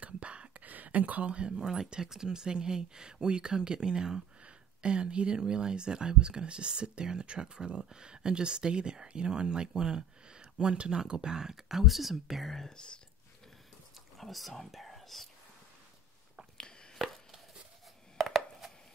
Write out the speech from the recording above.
Come back and call him or like text him saying, hey, will you come get me now? And he didn't realize that I was going to just sit there in the truck for a little and just stay there, you know, and like want to not go back. I was just embarrassed. I was so embarrassed.